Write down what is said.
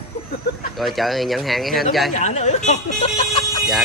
Rồi chợ thì nhận hàng nha anh trai. Dạ.